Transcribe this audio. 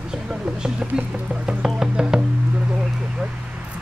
This is what you're gonna do. This is the beat. You're not gonna go like that. You're gonna go like this, right?